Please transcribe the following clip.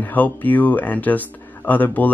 Help you and just other bullet.